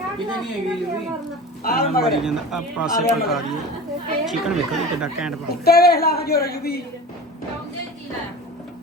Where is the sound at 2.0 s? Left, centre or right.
Centre.